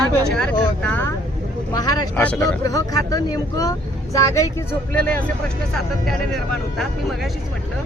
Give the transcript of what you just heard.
विचार करता महाराष्ट्रातलं गृह खातं नेमकं जागं की झोपलेलं आहे असे प्रश्न सातत्याने निर्माण होतात. मी मगाशीच म्हटलं.